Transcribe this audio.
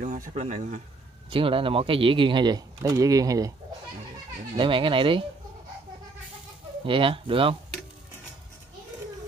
Luôn hả? Sắp lên này luôn hả? Chứ là một cái dĩa riêng hay gì? Lấy dĩa riêng hay gì? Để mẹ cái này đi. Vậy hả? Được không?